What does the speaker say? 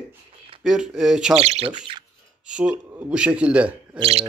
Bir çarktır. Su bu şekilde.